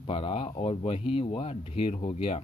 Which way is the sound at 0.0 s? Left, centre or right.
Left.